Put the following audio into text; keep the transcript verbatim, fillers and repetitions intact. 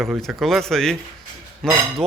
Колеса і у нас два.